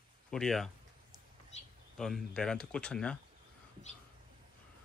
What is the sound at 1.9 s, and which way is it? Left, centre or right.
Speech, centre.